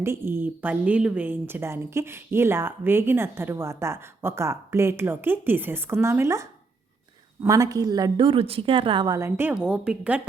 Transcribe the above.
ఈ పల్లీలు వేయించడానికి. ఇలా వేగిన తరువాత ఒక ప్లేట్లోకి తీసేసుకుందాం. ఇలా మనకి లడ్డు రుచిగా రావాలంటే ఓపికగా.